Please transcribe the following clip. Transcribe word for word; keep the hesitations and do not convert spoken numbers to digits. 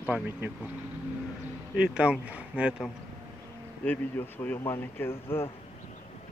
Памятнику. И там на этом я видео свое маленькое за.